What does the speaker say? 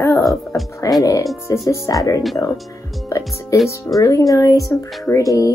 Of a planet. This is Saturn though, but it's really nice and pretty.